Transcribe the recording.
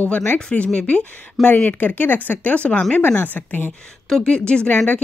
Overnight fridge में भी marinate करके रख सकते हैं और सुबह में बना सकते हैं। तो जिस ग्राइंडर के